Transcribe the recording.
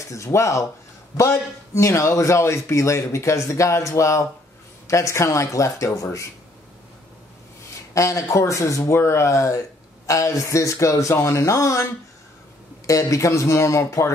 As well. But, you know, it was always be later because the gods, well, that's kind of like leftovers. And of course, as this goes on and on, it becomes more and more part